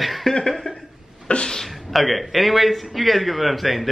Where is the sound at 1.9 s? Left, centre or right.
Centre.